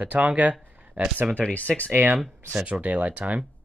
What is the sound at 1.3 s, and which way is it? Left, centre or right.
Speech, left.